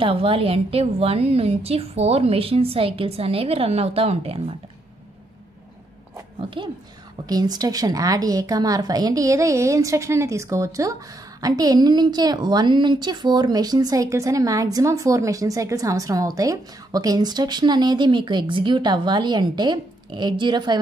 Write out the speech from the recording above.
అవ్వాలి అంటే 1 నుంచి 4 మెషిన్ సైకిల్స్ అనేవి రన్ అవుతూ ఉంటాయి అన్నమాట. Okay, ఒక instruction add A comma R5 అంటే ఏదో ఏ ఇన్స్ట్రక్షన్ అయినా తీసుకోవచ్చు. అంటే ఎన్ని నుంచి 1 నుంచి 4 మెషిన్ సైకిల్స్ అని maximum 4 machine cycles అవసరం అవుతాయి. ఒక ఇన్స్ట్రక్షన్ అనేది మీకు ఎగ్జిక్యూట్ అవ్వాలి అంటే 805.